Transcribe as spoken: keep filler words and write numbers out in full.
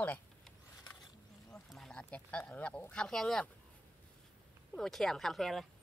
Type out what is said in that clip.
Này mà nó chết thở ngập khăm khen ngập một chèm khăm khenเลย.